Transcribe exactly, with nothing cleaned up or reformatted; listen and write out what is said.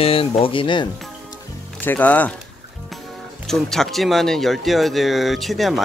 먹이는 제가 좀 작지만은 열대어들 최대한 많이.